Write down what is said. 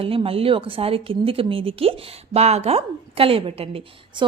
మళ్ళీ ఒకసారి కిందికి మీదికి బాగా కలియబెట్టండి. సో